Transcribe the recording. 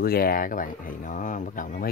Ra các bạn thì nó bắt đầu nó mới.